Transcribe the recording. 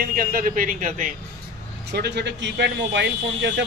के अंदर रिपेयरिंग करते हैं। छोटे छोटे keypad mobile phone कैसे।